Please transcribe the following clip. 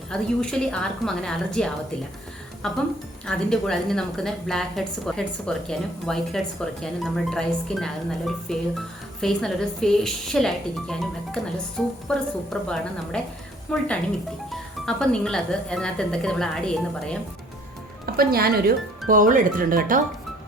അത് യൂഷ്വലി ആർക്കും അങ്ങനെ അലർജി ആവത്തില്ല. അപ്പം അതിന്റെ കൂടെ അതിന് നമുക്ക് ബ്ലാക്ക് ഹെഡ്സ് കുറയ്ക്കാനും വൈറ്റ് ഹെഡ്സ് കുറയ്ക്കാനും നമ്മുടെ ഡ്രൈ സ്കിൻ ആകാനും നല്ലൊരു ഫേസ് നല്ലൊരു ഫേഷ്യലായിട്ടിരിക്കാനും ഒക്കെ നല്ല സൂപ്പറാണ് നമ്മുടെ മുൾട്ടാണി മിട്ടി. അപ്പം നിങ്ങളത് അതിനകത്ത് എന്തൊക്കെ നമ്മൾ ആഡ് ചെയ്യുമെന്ന് പറയാം. അപ്പം ഞാനൊരു ബൗൾ എടുത്തിട്ടുണ്ട് കേട്ടോ.